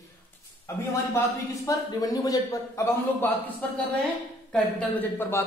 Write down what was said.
अभी हमारी बात हुई किस पर? रेवेन्यू बजट पर। अब हम लोग बात किस पर कर रहे हैं? कैपिटल बजट पर बात।